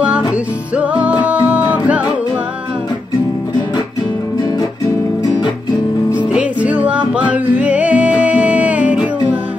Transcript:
Ты сокола, встретила, поверила.